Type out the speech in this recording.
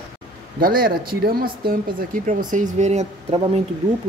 Galera, tiramos as tampas aqui para vocês verem o travamento duplo.